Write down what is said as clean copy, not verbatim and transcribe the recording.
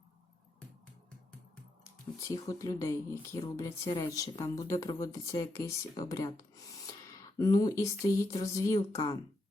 Оцих от людей, які роблять ці речі. Там буде проводитися якийсь обряд. Ну і стоїть розвілка.